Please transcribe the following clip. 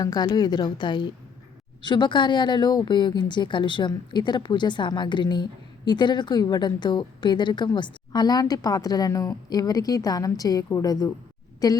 ఆటంకాలు ఎదురవుతాయి. శుభకార్యాలలో ఉపయోగించే కలుషం, ఇతర పూజా సామాగ్రిని ఇతరులకు ఇవ్వడంతో పేదరికం వస్తుంది. అలాంటి పాత్రలను ఎవరికీ దానం చేయకూడదు. తెల్ల.